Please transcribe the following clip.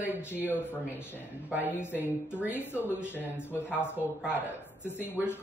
Geode formation by using 3 solutions with household products to see which